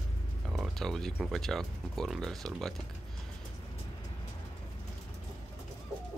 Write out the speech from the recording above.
Ați auzit cum făcea un porumbel sălbatic?